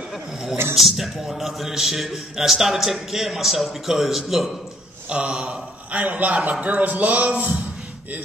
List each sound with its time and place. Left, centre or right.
0.1 s speech: centre
5.1 s a man's voice: right